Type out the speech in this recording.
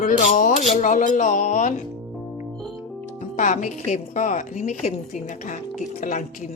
ร้อนร้อนร้อนร้อนร้อน น้ำปลาไม่เค็มก็อันนี้ไม่เค็มจริงๆนะคะกินกำลังกิน